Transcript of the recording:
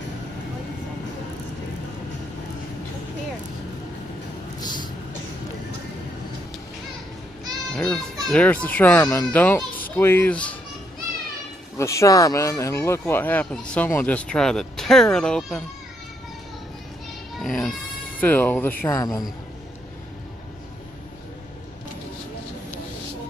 Look here. Here's the Charmin. Don't squeeze the Charmin, and look what happened. Someone just tried to tear it open and fill the Charmin.